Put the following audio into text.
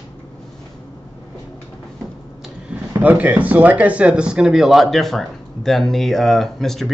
Okay, so like I said, this is going to be a lot different than the Mr.